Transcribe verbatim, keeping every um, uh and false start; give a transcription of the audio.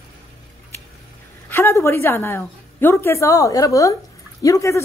하나도 버리지 않아요. 요렇게 해서 여러분, 이렇게 해서.